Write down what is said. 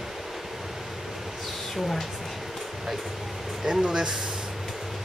しょうがないですね。はい、エンドです。